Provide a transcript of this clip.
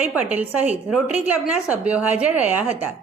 પટેલ સહિત રોટરી ક્લબના સભ્યો હાજર રહ્યા હતા.